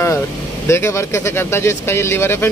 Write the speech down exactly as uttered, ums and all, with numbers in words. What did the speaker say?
देखे वर्क कैसे करता है जो इसका ये लीवर है।